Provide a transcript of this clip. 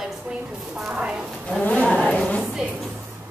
Leg swing, 5, 6.